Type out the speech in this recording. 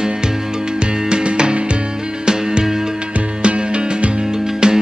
(no speech)